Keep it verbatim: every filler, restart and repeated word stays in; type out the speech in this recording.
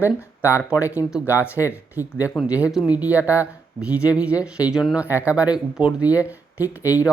তারপরে কিন্তু গাছের ঠিক দেখুন, যেহেতু মিডিয়াটা ভিজে ভিজে, সেই জন্য একেবারে উপর দিয়ে ঠিক এই।